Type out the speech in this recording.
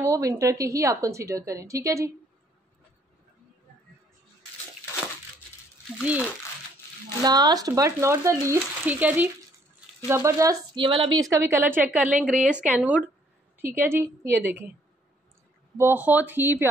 वो विंटर के ही आप कंसीडर करें, ठीक है जी। जी last but not the least, ठीक है जी, ज़बरदस्त ये वाला भी, इसका भी कलर चेक कर लें, ग्रेस कैनवुड, ठीक है जी। ये देखें बहुत ही प्यारा।